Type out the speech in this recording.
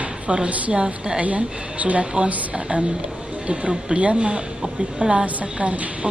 Vir onsself te eien sodat ons die probleme op die plase kan.